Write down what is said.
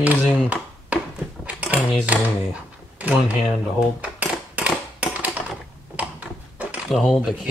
I'm using the one hand to hold the